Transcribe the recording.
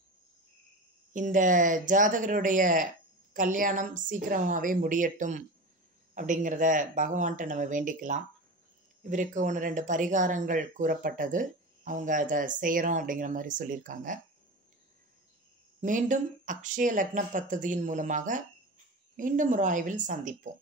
இந்த ஜாதகருடைய கல்யாணம் சீக்கிரமாகவே முடியட்டும் அப்படிங்கிறத பகவான்கிட்ட நம்ம வேண்டிக்கலாம். இவருக்கு 1-2 பரிகாரங்கள் கூறப்பட்டது. அவங்க அதை செய்கிறோம் அப்படிங்கிற மாதிரி சொல்லியிருக்காங்க. மீண்டும் அக்ஷய லக்ன பத்ததியின் மூலமாக மீண்டும் ஒரு ஆய்வில் சந்திப்போம்.